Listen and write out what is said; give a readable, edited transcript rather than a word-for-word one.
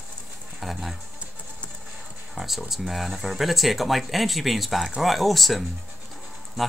I don't know. Alright, so what's another ability? I got my energy beams back. Alright, awesome. Now I